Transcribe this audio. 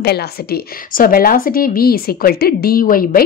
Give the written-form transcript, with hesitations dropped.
Velocity. So velocity v is equal to dy by